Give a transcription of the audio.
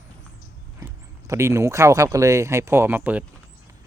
พอดีหนูเข้าครับก็เลยให้พ่อมาเปิด